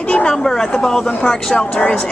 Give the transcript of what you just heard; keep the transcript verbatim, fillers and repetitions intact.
I D number at the Baldwin Park Shelter is